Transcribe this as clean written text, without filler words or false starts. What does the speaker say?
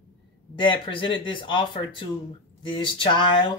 that presented this offer to this child.